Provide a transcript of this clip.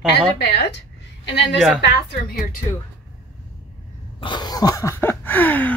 And a bed. And then there's a bathroom here too.